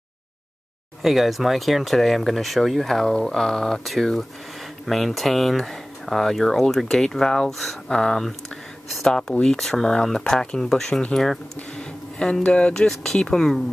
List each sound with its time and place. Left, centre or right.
1.0 s speech: centre
11.8 s a sound: centre
12.4 s speech: centre